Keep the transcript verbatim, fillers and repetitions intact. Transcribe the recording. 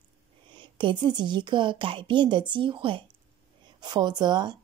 给自己一个改变的机会，否则。